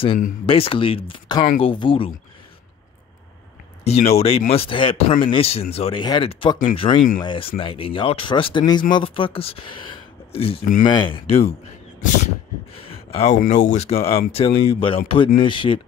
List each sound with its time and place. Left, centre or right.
0.5 s speech: left
3.8 s speech: left
13.1 s speech: left